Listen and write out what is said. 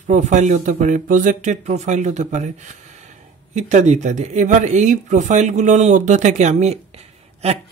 Profile হতে পারে, projected profile হতে পারে, ইত্যাদি ইত্যাদি। এবার এই প্রোফাইলগুলোর মধ্যে থেকে আমি এক